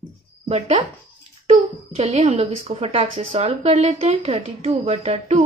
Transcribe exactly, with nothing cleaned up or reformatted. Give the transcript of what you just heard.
बटा टू। चलिए हम लोग इसको फटाक से सॉल्व कर लेते हैं। थर्टी टू बटा टू।